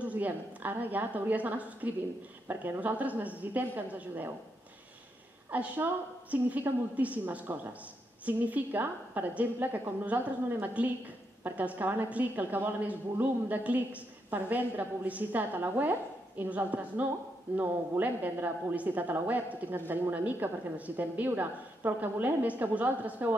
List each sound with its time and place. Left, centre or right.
0.0 s a woman's voice: right
5.5 s a woman's voice: right